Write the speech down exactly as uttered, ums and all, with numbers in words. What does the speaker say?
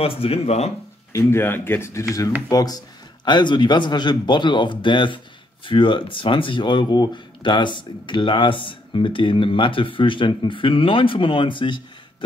Was drin war in der Get Digital Loot Box. Also die Wasserflasche Bottle of Death für zwanzig Euro, das Glas mit den Matte-Füllständen für neun fünfundneunzig.